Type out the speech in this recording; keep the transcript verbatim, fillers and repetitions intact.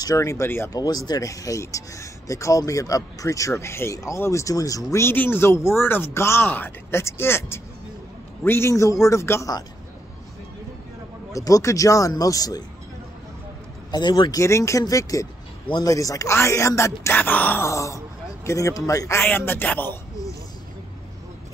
Stir anybody up. I wasn't there to hate. They called me a, a preacher of hate. All I was doing is reading the Word of God. That's it. Reading the Word of God. The book of John mostly. And they were getting convicted. One lady's like, I am the devil. Getting up in my, I am the devil.